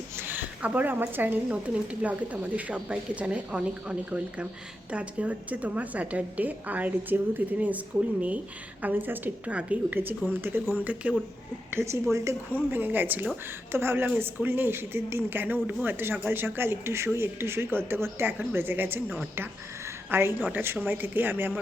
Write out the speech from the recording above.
আবারও আমার চ্যানেলের নতুন একটি ব্লগে তোমাদের সবাইকে জানাই অনেক অনেক welcome. তো আজকে হচ্ছে তোমার স্যাটারডে, আর যেহেতু তিতিনের স্কুল নেই, আমি জাস্ট একটু আগেই উঠেছি ঘুম থেকে। ঘুম থেকে উঠেছি বলতে ঘুম ভেঙে গেছিলো, তো ভাবলাম স্কুল নেই, শীতের দিন কেন উঠবো এত সকাল সকাল, একটু শুই একটু শুই করতে করতে এখন বেজে গেছে 9টা। আর এই 9টার সময় থেকেই আমি আমার